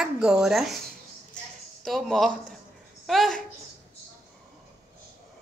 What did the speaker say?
Agora, tô morta. Ai.